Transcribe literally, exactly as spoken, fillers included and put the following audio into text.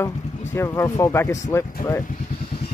You see how her full back is slipped, but.